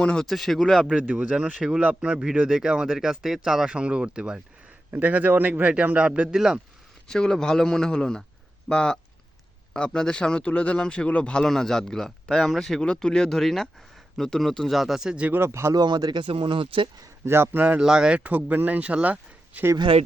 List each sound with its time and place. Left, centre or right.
0.0 s speech: centre
0.3 s speech: centre
0.9 s a man's voice: centre
7.1 s speech: centre
15.3 s speech: right
15.7 s speech: right
17.2 s speech: right
17.7 s speech: centre
18.2 s a man's voice: right